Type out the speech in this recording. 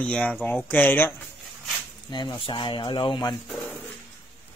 Giờ còn ok đó. Anh em nào xài ở lô mình.